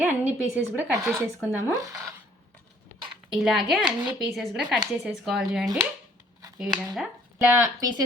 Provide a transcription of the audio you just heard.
అన్ని పీసెస్ కూడా కట్ చేసేసుకుందాము. ఇలాగే అన్ని పీసెస్ కూడా కట్ చేసేసుకోవాలి చూడండి ఈ విధంగా. ఇలా పీసెస్.